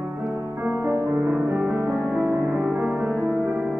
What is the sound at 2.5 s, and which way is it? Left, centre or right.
Music, right.